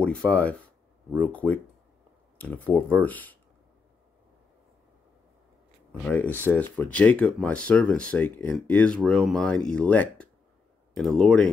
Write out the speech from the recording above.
45, real quick, in the fourth verse. All right, it says, for Jacob my servant's sake, and Israel mine elect. And the Lord ain't